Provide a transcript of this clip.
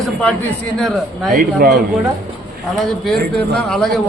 Party senior నాయకులందరూ కూడా అలాగే పేరు పేరున అలాగే.